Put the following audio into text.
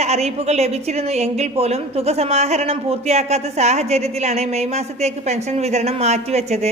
അറിയിപ്പുകൾ ലഭിച്ചിരുന്നു എങ്കിൽ പോലും തുക സമാഹരണം പൂർത്തിയാക്കാത്ത സാഹചര്യത്തിലാണ് മെയ് മാസത്തേക്ക് പെൻഷൻ വിതരണം മാറ്റിവെച്ചത്.